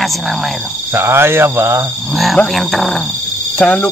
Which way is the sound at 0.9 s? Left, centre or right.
Right.